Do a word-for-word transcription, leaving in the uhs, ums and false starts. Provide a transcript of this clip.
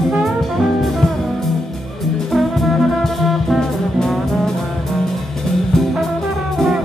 (no speech)